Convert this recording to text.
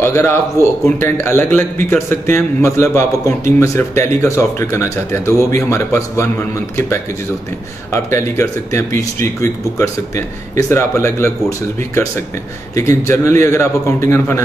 अगर आप वो कंटेंट अलग अलग भी कर सकते हैं, मतलब आप अकाउंटिंग में सिर्फ टैली का सॉफ्टवेयर करना चाहते हैं तो वो भी हमारे पास 1 1 मंथ के पैकेजेस होते हैं। आप टैली कर सकते हैं, पीचट्री, क्विक बुक कर सकते हैं। इस तरह आप अलग अलग कोर्सेज भी कर सकते हैं। लेकिन जनरली अगर आप अकाउंटिंग एंड